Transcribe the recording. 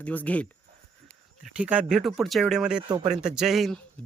दिवस घेईल. तर ठीक आहे, भेटू पुढच्या व्हिडिओमध्ये. तोपर्यंत जय हिंद.